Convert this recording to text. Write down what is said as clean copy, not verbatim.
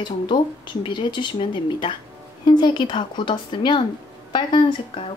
정도 준비를 해주시면 됩니다. 흰색이 다 굳었으면 빨간 색깔.